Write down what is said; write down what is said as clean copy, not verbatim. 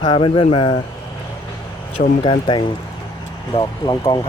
พาเพื่อนๆมา ชมการแต่ง ดอกลองกอง